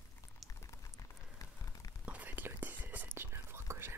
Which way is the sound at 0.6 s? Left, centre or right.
Left.